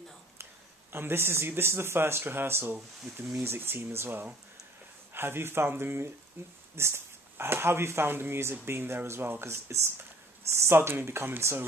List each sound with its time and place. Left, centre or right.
0.9 s speech: right